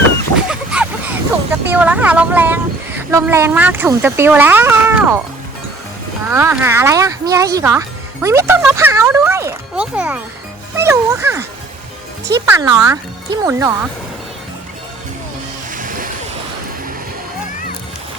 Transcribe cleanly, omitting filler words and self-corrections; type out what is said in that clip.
ถุงจะปลิวแล้วค่ะ ลมแรง ลมแรงมากถุงจะปลิวแล้วอ๋อหาอะไรอะมีอะไรอีกเหรอเฮ้ยมีต้นมะพร้าวด้วย นี่คืออะไร ไม่รู้ค่ะ ที่ปั่นเหรอ ที่หมุนเหรอ